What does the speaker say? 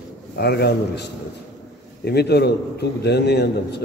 არ განვრისხდეთ. იმიტომ რომ თუ გდენიან და.